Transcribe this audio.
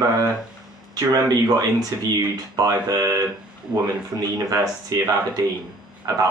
Do you remember you got interviewed by the woman from the University of Aberdeen about